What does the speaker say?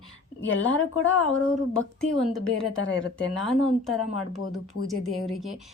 ಎಲ್ಲರೂ ಕೂಡ ಅವರವ್ರ ಭಕ್ತಿ ಒಂದು ಬೇರೆ ಥರ ಇರುತ್ತೆ. ನಾನು ಒಂಥರ ಮಾಡ್ಬೋದು ಪೂಜೆ ದೇವರಿಗೆ.